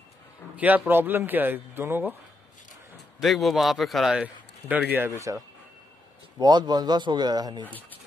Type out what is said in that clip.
क्या प्रॉब्लम क्या है दोनों को? देख वो वहां पे खड़ा है, डर गया है बेचारा, बहुत बदमाश हो गया है हनी भी।